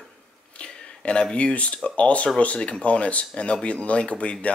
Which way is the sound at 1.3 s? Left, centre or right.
Left.